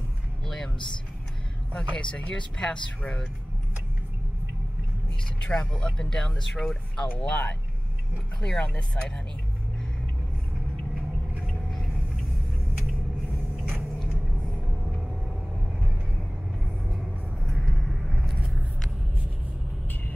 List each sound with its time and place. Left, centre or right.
1.7 s speech: left
5.4 s speech: left
11.4 s vehicle: centre
17.0 s vehicle: centre